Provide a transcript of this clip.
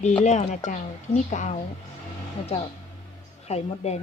ดีแล้วนะเจ้า ทีนี้ก็เอานะเจ้า ไข่มดแดง